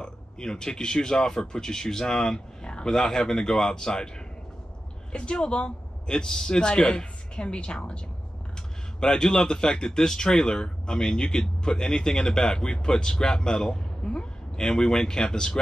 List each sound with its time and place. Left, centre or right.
0.0 s speech: centre
5.1 s speech: left
9.0 s speech: centre